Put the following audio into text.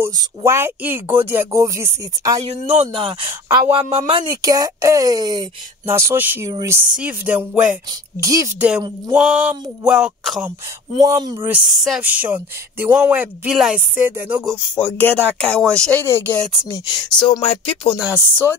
Why he go there go visit? And you know now, our Mama Nike, hey, now so she received them well, give them warm welcome, warm reception. The one where be like say they no go forget that kind one. Shey they get me. So my people now, so.